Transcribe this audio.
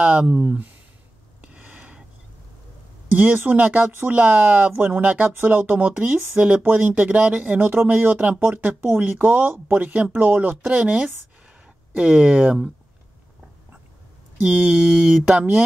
Y es una cápsula, bueno, una cápsula automotriz. Se le puede integrar en otro medio de transporte público, por ejemplo los trenes. Y también